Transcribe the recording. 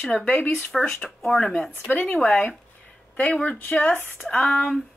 Of baby's first ornaments. But anyway, they were just